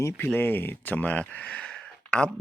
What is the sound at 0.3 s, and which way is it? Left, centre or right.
Speech, left.